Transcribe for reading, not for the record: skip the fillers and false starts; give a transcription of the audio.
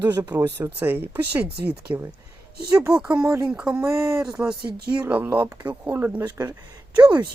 Дуже прошу цей. Пишіть, звідки ви. Собака маленька мерзла, сиділа в лапки, холодно. Ж каже, чого ви всі?